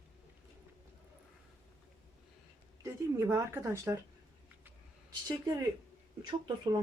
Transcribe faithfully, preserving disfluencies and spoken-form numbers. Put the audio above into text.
Dediğim gibi arkadaşlar, çiçekleri çok da sulam.